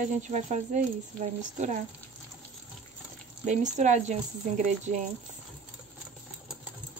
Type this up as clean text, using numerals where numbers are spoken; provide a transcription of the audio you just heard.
A gente vai fazer isso, vai misturar. Bem misturadinho esses ingredientes.